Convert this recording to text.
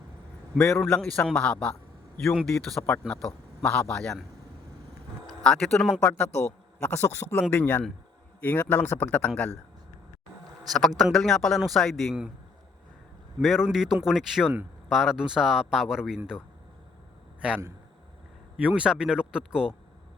Meron lang isang mahaba, yung dito sa part na to, mahaba yan. At ito namang part na to, nakasuksok lang din yan. Ingat na lang sa pagtatanggal. Sa pagtanggal nga pala ng siding, meron ditong koneksyon para dun sa power window. Ayan. Yung isa binaluktot ko.